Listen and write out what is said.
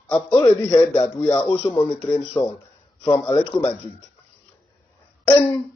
I've already heard that we are also monitoring Saul from Atletico Madrid. And